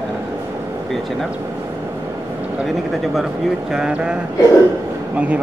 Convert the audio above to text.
Via Channel. Kali ini kita coba review cara menghilangkan.